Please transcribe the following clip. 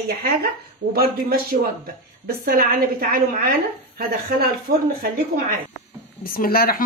اي حاجة، وبرده يمشي وجبة. بالصلاة على النبي. تعالوا معانا هدخلها الفرن، خليكم معايا. بسم الله الرحمن.